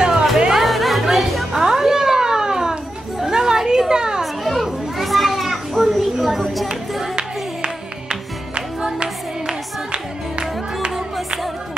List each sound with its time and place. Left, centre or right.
0.0 s music: right
0.6 s music: centre
1.6 s a sound: centre
3.2 s chatter: right
3.9 s children playing: right
4.2 s children playing: centre
7.2 s music: right